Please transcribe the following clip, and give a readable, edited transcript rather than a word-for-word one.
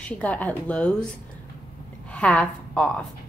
She got at Lowe's half off.